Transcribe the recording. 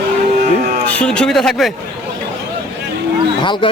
সুযোগ সুবিধা থাকবে? হালকা।